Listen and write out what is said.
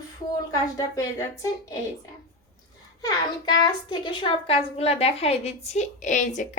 ফুল কাজটা পেয়ে যাচ্ছেন। এই যে, হ্যাঁ, আমি কাজ থেকে সব কাজগুলো দেখাই দিচ্ছি। এই যে।